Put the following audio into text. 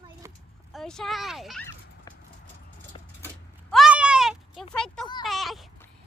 เออใช่ โอ้ยเดี๋ยวไฟตกแตก